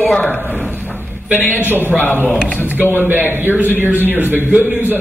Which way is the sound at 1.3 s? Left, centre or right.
Left.